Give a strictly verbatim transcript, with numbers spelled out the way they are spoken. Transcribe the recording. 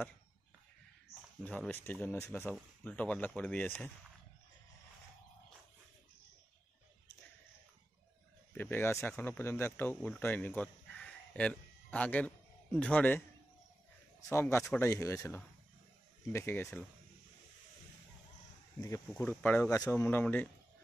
ঝড় বৃষ্টির জন্য সেটা সব উল্টো পাল্টা করে দিয়েছে। পেঁপে গাছ এখনও পর্যন্ত একটাও উল্টোয়নি। এর আগের ঝড়ে সব গাছ কটাই হয়ে গেছিলো, বেঁকে গেছিলো। এদিকে পুকুর পাড়েও গাছও মোটামুটি।